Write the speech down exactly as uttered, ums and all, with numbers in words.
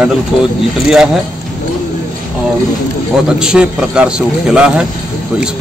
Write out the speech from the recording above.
Medal को जीत लिया है और बहुत अच्छे प्रकार से वो खेला है। तो इस।